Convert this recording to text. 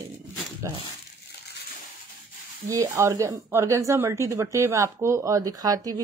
दुपट्टा है। ये organza multi दुपट्टे मैं आपको दिखाती हुई।